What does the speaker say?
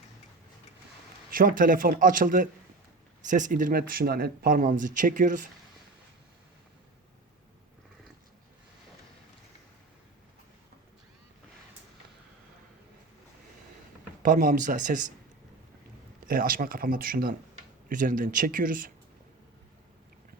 Şu an telefon açıldı. Ses indirme tuşundan parmağımızı çekiyoruz. Parmağımıza ses açma kapama tuşundan üzerinden çekiyoruz.